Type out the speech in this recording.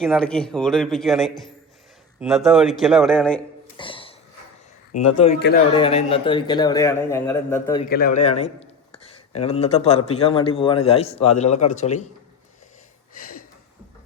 നടക്കി വീട് ഒഴിപ്പിക്കുകയാണ്. ഇന്നത്തെ ഒഴിക്കൽ അവിടെയാണ്, ഇന്നത്തെ ഒഴിക്കൽ അവിടെയാണ്, ഇന്നത്തെ ഒഴിക്കൽ അവിടെയാണ്, ഞങ്ങളുടെ ഇന്നത്തെ ഒഴിക്കൽ അവിടെയാണ്. ഞങ്ങൾ ഇന്നത്തെ പറപ്പിക്കാൻ വേണ്ടി പോവാണ് ഗായ്സ്. വാതിലുകളൊക്കെ അടച്ചോളി.